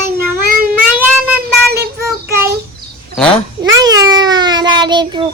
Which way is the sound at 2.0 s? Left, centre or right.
Centre.